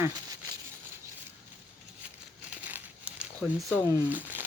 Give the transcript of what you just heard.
ขนส่ง